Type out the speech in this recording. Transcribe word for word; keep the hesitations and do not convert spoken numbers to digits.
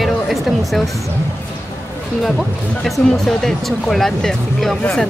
Pero este museo es nuevo, es un museo de chocolate, así que vamos a